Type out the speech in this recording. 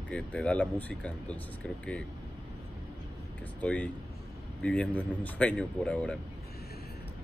Que te da la música. Entonces creo que estoy viviendo en un sueño por ahora.